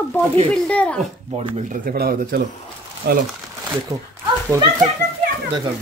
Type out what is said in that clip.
باڈی بلڈر آ۔ باڈی بلڈر تے پھڑا ہو۔ چلو، ہیلو، دیکھو ہور کتھے دیکھ۔